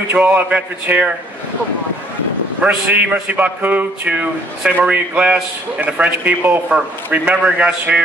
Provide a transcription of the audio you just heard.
To all our veterans here. Merci, merci beaucoup to St. Marie Glace and the French people for remembering us here.